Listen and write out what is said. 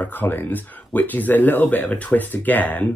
Collins, which is a little bit of a twist again.